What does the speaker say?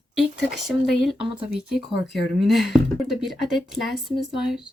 İlk takışım değil ama tabii ki korkuyorum yine. Burada bir adet lensimiz var.